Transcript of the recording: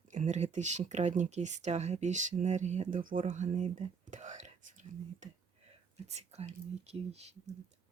Енергетичні крадніки і стяги, більше енергія до ворога не йде, до агресора не йде. Отсікаємо, які вічні будуть.